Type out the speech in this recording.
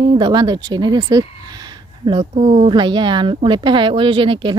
Ntawm vaj ntawm tsev no thiab xwb. Lawv kuj hlais ua li peb hais ua ze ze no kev.